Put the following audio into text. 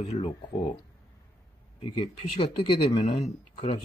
놓고 이렇게 표시가 뜨게 되면은.